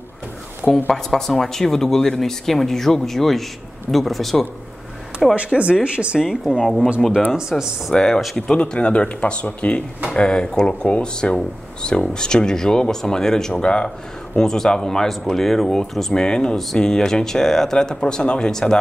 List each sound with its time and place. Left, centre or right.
0.8 s speech: centre
5.3 s speech: right
6.1 s speech: centre
7.3 s speech: centre
7.9 s speech: centre